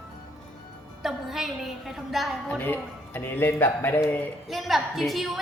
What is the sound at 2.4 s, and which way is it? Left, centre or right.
A man's voice, left.